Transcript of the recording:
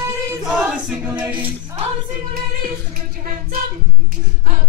All the single ladies, all the single ladies, put your hands up.